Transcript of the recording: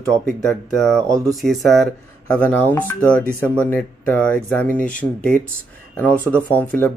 Topic that although CSIR have announced the December NET examination dates and also the form fill up.